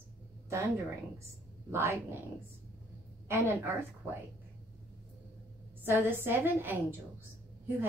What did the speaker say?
thunderings, lightnings, and an earthquake. So the seven angels who